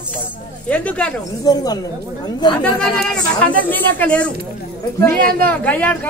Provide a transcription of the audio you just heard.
ఎందుకను? అందరు మీ లెక్క లేరు. మీ అందరు గయ్యాడు.